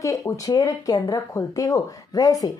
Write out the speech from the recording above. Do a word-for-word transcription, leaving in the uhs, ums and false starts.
के उछेर केंद्र खोलते हो, वैसे।